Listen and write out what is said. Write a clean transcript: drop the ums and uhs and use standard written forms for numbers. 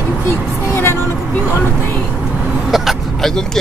You keep saying that on the computer, on the thing. I don't care.